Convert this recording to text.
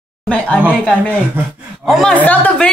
I make. Oh my, stop the video.